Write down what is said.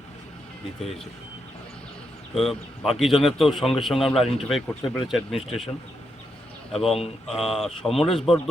দিতে হয়েছে। তো বাকি জনের তো সঙ্গে সঙ্গে আমরা আইডেন্টিফাই করতে পেরেছি অ্যাডমিনিস্ট্রেশন। এবং সমরেশ।